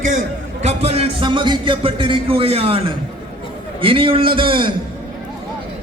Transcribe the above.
കപ്പൽ സമ്മതിക്കപ്പെട്ടിരിക്കുകയാണ്. ഇനിയുള്ളത്.